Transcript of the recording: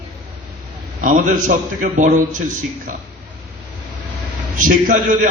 আমাদের সব থেকে বড় হচ্ছে শিক্ষা। শিক্ষা যদি